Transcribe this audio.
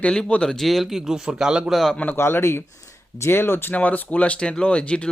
వెళ్ళిపోతారు జేఎల్కి, గ్రూప్ 4కి. వాళ్ళకు కూడా మనకు ఆల్రెడీ జేఎల్ వచ్చిన వారు స్కూల్ అసిస్టెంట్లో, ఎస్జిటిలో.